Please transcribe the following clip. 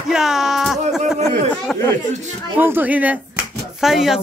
Ya. Bulduk yine. Sayı.